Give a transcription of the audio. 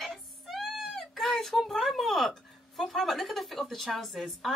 Guys, from Primark. From Primark. Look at the fit of the trousers.